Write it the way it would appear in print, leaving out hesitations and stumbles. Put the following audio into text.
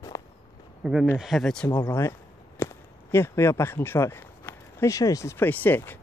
Remember Heather to my right. Yeah, we are back on track. Let me show you, this is pretty sick.